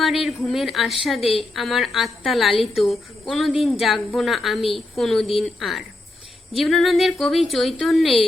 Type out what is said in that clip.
ঘুমের আস্বাদে আমার আত্মা লালিত, কোনোদিন জাগব না আমি কোনোদিন আর। জীবনানন্দের কবি চৈতন্যের।